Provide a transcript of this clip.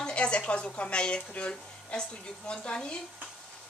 Ezek azok, amelyekről ezt tudjuk mondani.